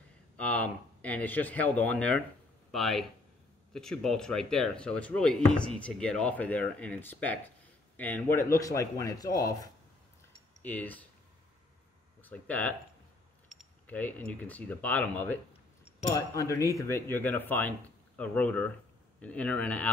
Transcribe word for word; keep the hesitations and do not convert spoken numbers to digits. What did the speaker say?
Um, and it's just held on there by the two bolts right there. So it's really easy to get off of there and inspect. And what it looks like when it's off is, looks like that. Okay, and you can see the bottom of it. But underneath of it, you're gonna find a rotor, an inner and an